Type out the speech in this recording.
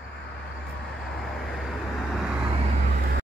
(no speech)